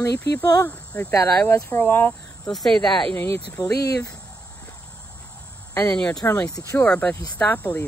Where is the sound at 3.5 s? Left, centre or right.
Left.